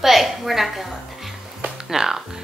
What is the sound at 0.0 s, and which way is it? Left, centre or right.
Speech, centre.